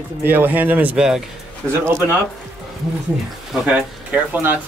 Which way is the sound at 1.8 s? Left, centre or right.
Right.